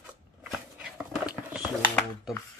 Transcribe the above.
So the